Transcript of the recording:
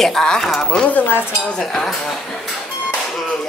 Yeah, IHOP. When was the last time I was in IHOP?